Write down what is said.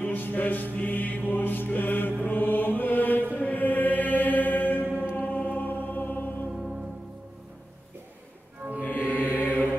Os castigos que prometeu.